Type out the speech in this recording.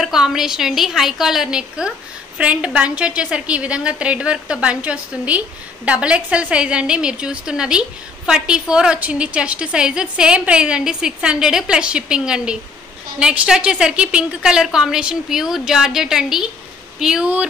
Combination అండి. High collar neck, front bunch వచ్చేసరికి ఈ విధంగా థ్రెడ్ వర్క్తో బంచ్ వస్తుంది. XXL size అండి మీరు చూస్తున్నది. 44 వచ్చింది chest size. Same price అండి, 600 ప్లస్ షిప్పింగ్ అండి. నెక్స్ట్ వచ్చేసరికి pink colour combination, pure georgette అండి. ప్యూర్.